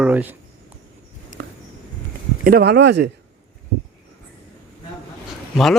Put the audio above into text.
রয়েছে। এটা ভালো আছে, ভালো।